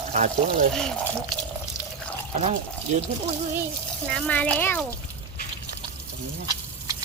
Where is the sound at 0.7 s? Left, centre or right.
Centre.